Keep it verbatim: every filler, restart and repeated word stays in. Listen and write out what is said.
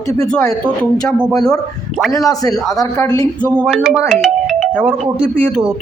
T P जो आहे तो तुमच्या मोबाईलवर आलेला असेल. आधार कार्ड लिंक जो मोबाईल नंबर आहे त्यावर O T P येतो.